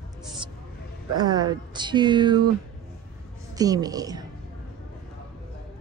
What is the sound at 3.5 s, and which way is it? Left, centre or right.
Speech, centre.